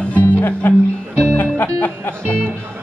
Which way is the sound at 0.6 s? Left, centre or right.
Left.